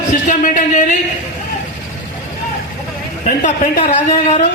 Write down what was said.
System maintain చేయరి. పెంట రాజయ్య గారు.